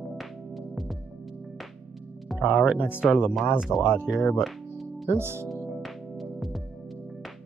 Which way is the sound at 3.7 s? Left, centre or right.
Left.